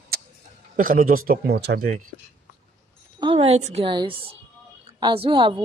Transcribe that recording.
Make I no just talk much, abeg. Alright guys, as we have.